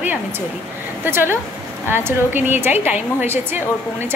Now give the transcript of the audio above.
আমি চলি। তো চলো চলো ওকে নিয়ে যাই, টাইমও হয়ে এসেছে, ওর 3:45।